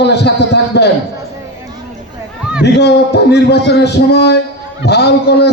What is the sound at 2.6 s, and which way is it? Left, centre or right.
Speech, left.